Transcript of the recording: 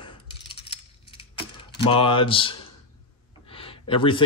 Mods, everything.